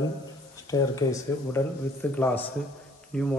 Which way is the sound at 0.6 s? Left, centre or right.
Centre.